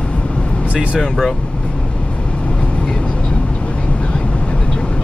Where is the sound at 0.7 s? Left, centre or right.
Right.